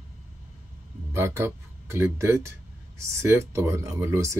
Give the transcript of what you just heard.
Backup clip date save، طبعا عمل له.